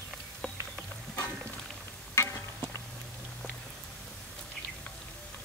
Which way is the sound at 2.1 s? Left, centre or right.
Left.